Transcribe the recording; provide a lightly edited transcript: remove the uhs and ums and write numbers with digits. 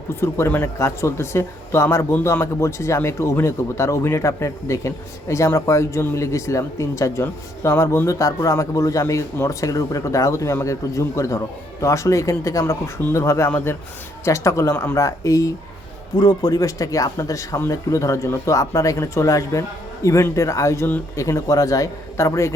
প্রচুর পরিমাণে কাজ চলতেছে। তো আমার বন্ধু আমাকে বলছে যে আমি একটু অভিনয় করবো, তার অভিনয়টা আপনি একটু দেখেন। এই যে আমরা কয়েকজন মিলে গেছিলাম, 3-4 জন। তো আমার বন্ধু তারপর আমাকে বললো যে আমি মোটরসাইকেলের উপরে একটু দাঁড়াবো, তুমি আমাকে একটু জুম করে ধরো। তো আসলে এখান থেকে আমরা খুব সুন্দরভাবে আমাদের চেষ্টা করলাম আমরা এই পুরো পরিবেশটাকে আপনাদের সামনে তুলে ধরার জন্য। তো আপনারা এখানে চলে আসবেন, ইভেন্টের আয়োজন এখানে করা যায়। তারপরে।